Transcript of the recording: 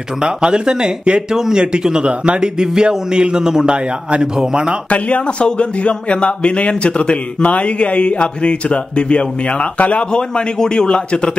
അതിൽ തന്നെ ഏറ്റവും ഞെട്ടിക്കുന്നത് നടി ദിവ്യ ഉണ്ണിയിൽ നിന്നുമുണ്ടായ അനുഭവമാണ്. കല്യാണ സൗഗന്ധികം എന്ന വിനയൻ ചിത്രത്തിൽ നായികയായി അഭിനയിച്ചത് ദിവ്യ ഉണ്ണിയാണ്. കലാഭവൻ മണി കൂടിയുള്ള ചിത്രത്തിൽ.